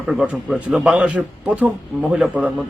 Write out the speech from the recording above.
গঠন করেছিল। বাংলাদেশের প্রথম মহিলা প্রধানমন্ত্রী।